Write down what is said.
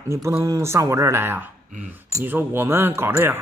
你不能上我这儿来呀。你说我们搞这一行。